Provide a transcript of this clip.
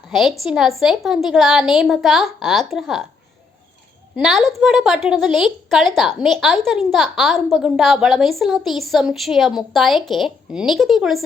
ಹೆಚ್ಚಿನ ಸಿಬ್ಬಂದಿಗಳ ನೇಮಕ ಆಗ್ರಹ. ನಾಲತ್ವಾಡ ಪಟ್ಟಣದಲ್ಲಿ ಕಳೆದ ಮೇ 5ರಿಂದ ಆರಂಭಗೊಂಡ ಒಳ ಮೀಸಲಾತಿ ಸಮೀಕ್ಷೆಯ ಮುಕ್ತಾಯಕ್ಕೆ ನಿಗದಿಗೊಳಿಸಿದ.